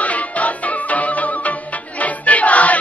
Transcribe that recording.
По сусіду. Не співай.